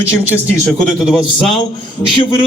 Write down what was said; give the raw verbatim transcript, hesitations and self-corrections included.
Чим частіше ходити до вас в зал, щоб ви.